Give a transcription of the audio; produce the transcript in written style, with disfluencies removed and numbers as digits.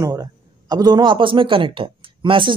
हो रहा है। अब दोनों आपस में कनेक्ट है। मैसेज।